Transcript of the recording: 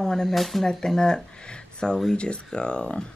Want to mess nothing up, so we just go.